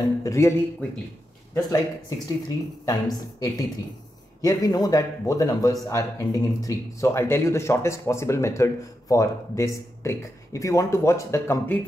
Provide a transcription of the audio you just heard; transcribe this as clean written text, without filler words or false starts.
Really quickly, just like 63 times 83. Here we know that both the numbers are ending in 3. So I'll tell you the shortest possible method for this trick. If you want to watch the complete